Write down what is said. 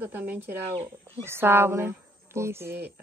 Também tirar o sal, né? Porque